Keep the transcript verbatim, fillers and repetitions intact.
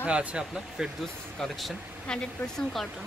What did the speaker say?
আছে আপনার Ferdous collection, hundred percent cotton.